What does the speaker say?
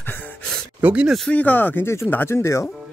여기는 수위가 굉장히 좀 낮은데요?